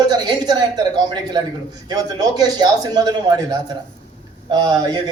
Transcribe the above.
ಜನ, ಎಂಟು ಜನ ಇರ್ತಾರೆ ಕಾಮಿಡಿ ಕಿಲಾಡಿಗಳು. ಇವತ್ತು ಲೋಕೇಶ್ ಯಾವ ಸಿನಿಮಾದಲ್ಲೂ ಮಾಡಿಲ್ಲ ಆ ಥರ. ಈಗ.